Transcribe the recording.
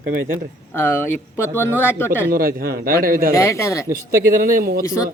ಕಮ್ಮಿ ಐತೇನ್ರಿ? 2100 ಆಯ್ತು ಒಟ್ಟು. 2100 ಐತಿ. ಹಾಂ, ಡೈರೆಕ್ಟ್ ಐತೆ. ಡೈರೆಕ್ಟ್ ಆದ್ರೆ. ನೀವು ಸುತ್ತಕ್ಕಿದ್ರೇ 30.